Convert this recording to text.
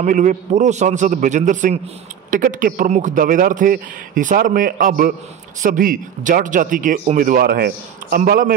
शामिल हुए। पूर्व सांसद बजिंदर सिंह टिकट के प्रमुख दावेदार थे। हिसार में अब सभी जाट जाति के उम्मीदवार हैं। अंबाला में।